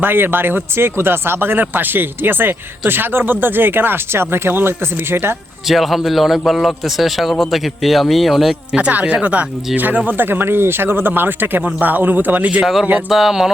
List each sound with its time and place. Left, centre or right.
0.0 s speech: right
5.6 s a man's voice: centre
8.7 s speech: right
12.5 s a man's voice: centre